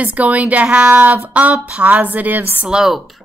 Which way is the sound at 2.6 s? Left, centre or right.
Centre.